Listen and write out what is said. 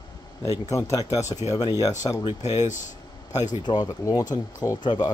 Now you can contact us if you have any saddle repairs. Paisley Drive at Lawnton. Call Trevor